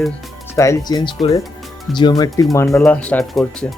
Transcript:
Style change করে geometric mandala start করছে।